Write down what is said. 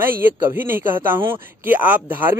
मैं ये कभी नहीं कहता हूँ कि आप धार्मिक।